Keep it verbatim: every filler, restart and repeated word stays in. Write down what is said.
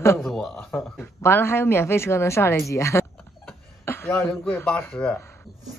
弄死我！完了还有免费车能上来接。幺二零贵八十。